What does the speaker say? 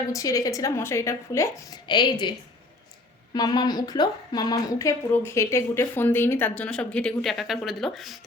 গুছিয়ে রেখেছিলাম, মশারিটা খুলে এই যে মাম্মাম উঠলো, মাম্মাম উঠে পুরো ঘেটে ঘুটে, ফোন দিইনি তার জন্য সব ঘেটে ঘুটে একাকার করে দিল।